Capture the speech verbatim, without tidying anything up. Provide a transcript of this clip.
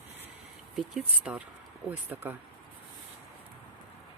Petite Star. Ось така.